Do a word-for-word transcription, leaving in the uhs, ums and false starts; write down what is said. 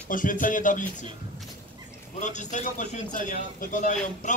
Poświęcenie tablicy. Uroczystego poświęcenia dokonają.